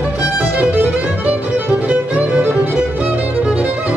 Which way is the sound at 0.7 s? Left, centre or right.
Right.